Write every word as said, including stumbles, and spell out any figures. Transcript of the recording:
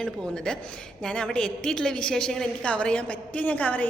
പോകുന്നത്. ഞാൻ അവിടെ എത്തിയിട്ടുള്ള വിശേഷങ്ങൾ എനിക്ക് കവർ ചെയ്യാൻ പറ്റിയ ഞാൻ കവർ.